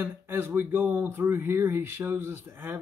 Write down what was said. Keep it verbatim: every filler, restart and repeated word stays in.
And as we go on through here, he shows us that having